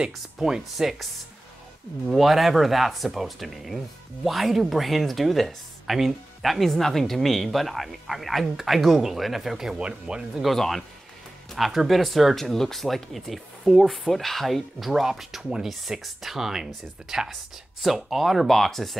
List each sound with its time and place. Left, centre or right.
0.0 s speech: centre
2.0 s speech: centre
9.8 s speech: centre
10.3 s speech: centre
11.5 s speech: centre